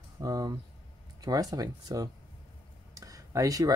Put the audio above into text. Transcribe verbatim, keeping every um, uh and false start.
Um, can write something. So I usually write.